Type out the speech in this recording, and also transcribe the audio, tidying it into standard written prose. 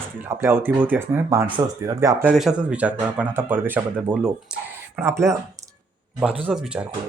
असतील, आपल्या अवतीभोवती असणारी माणसं असतील, अगदी आपल्या देशाचाच विचार करा. आपण आता परदेशाबद्दल बोललो, पण आपल्या बाजूचाच विचार करू.